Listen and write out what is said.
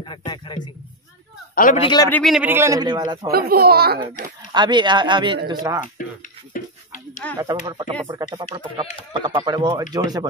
Ala bidi kila, bidi bini, bidi kila, bidi. पहले वाला थोड़ा सा। अभी दूसरा, हाँ। कच्चा पापड़, पक्का पापड़, कच्चा पापड़, पक्का पापड़, वो जोर से बोल।